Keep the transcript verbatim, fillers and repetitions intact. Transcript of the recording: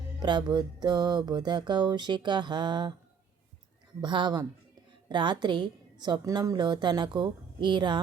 ప్రబుద్ధో బుధకౌశికః. భావం: రాత్రి స్వప్నంలో తనకు ఈ.